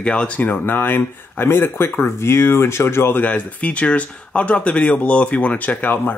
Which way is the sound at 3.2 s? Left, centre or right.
Left.